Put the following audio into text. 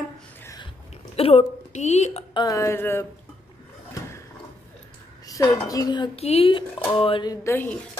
रोटी और सब्जी की और दही।